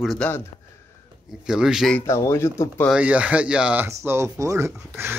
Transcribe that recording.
Grudado. E pelo jeito, aonde o Tupã e a Sol foram,